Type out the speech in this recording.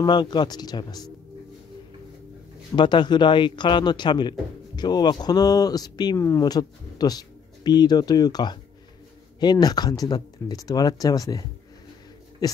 マークがつけちゃいます。バタフライからのキャメル。今日はこのスピンもちょっとスピードというか、変な感じになってるんで、ちょっと笑っちゃいますね。で、